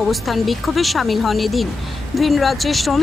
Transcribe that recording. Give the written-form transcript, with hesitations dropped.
অবস্থান বিক্ষোভে সামিল হন। এদিন ভিন রাজ্যের শ্রমিক।